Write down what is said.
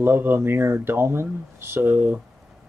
Lubomir Dolman. So.